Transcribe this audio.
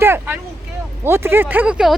알고 올게요. 어떻게 태극기.